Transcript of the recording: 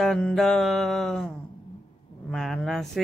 Mana sih?